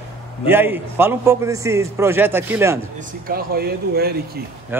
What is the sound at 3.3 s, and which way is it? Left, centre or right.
Speech, right.